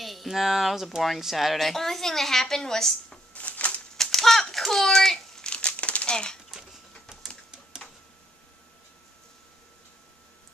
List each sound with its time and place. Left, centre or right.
0.0 s speech: centre
3.3 s a sound: left
3.9 s typewriter: centre
5.4 s crumpling: left
6.5 s a sound: centre
7.1 s typewriter: centre